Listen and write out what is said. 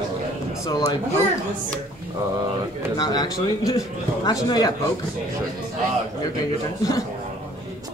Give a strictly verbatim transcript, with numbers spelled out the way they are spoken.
So, like, poke? Uh, not actually. Actually, no, yeah, poke. Sure. Okay, your turn.